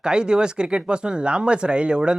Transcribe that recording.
काही दिवस क्रिकेटपासून लांबच राहील एवढं.